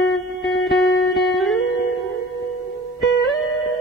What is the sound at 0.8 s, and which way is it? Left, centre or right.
Music, left.